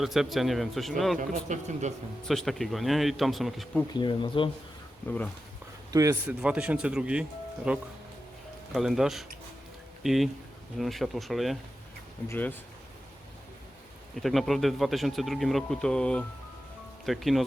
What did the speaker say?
Recepcja, nie wiem, coś, no, No coś w tym deseń. Coś takiego, nie? I tam są jakieś półki, nie wiem na co. Dobra. Tu jest 2002 rok, kalendarz i zresztą światło szaleje. Dobrze jest. I tak naprawdę w 2002 roku to te kino.